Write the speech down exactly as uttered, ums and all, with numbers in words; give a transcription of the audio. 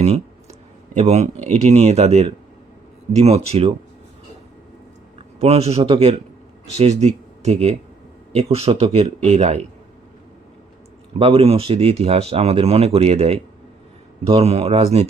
এবং এটি নিয়ে তাদের দ্বিমত ছিল। পনেরোশো শতকের শেষ দিক থেকে একুশ শতকের এই রায়। বাবরি মসজিদ ইতিহাস আমাদের মনে করিয়ে দেয়, ধর্ম, রাজনীতি।